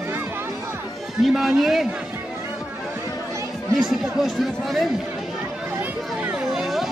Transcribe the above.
Внимание! Вижте какво ще направим.